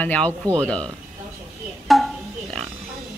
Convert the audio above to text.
蛮辽阔的，这样。